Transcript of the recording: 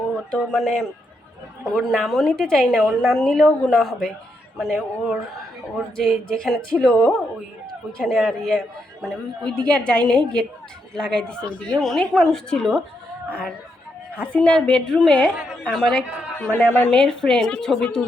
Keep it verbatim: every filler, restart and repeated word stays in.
ও তো মানে ওর নামও নিতে চাই না, ওর নাম নিলেও গুনাহ হবে। মানে ওর ওর যে যেখানে ছিল ওই ওইখানে আর ইয়ে মানে ওই ওইদিকে আর যাই নাই, গেট লাগাই দিছে ওইদিকে অনেক মানুষ ছিল। আর হাসিনার বেডরুমে আমার এক মানে আমার মেয়ের ফ্রেন্ড ছবি তুল।